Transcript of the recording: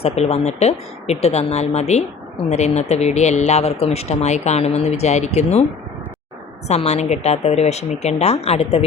വാട്സപ്പിൽ വന്നിട്ട് ഇട്ട് തന്നാൽ മതി. അന്നേരം ഇന്നത്തെ വീഡിയോ എല്ലാവർക്കും ഇഷ്ടമായി കാണുമെന്ന് വിചാരിക്കുന്നു. സമ്മാനം കിട്ടാത്തവർ വിഷമിക്കേണ്ട. അടുത്ത.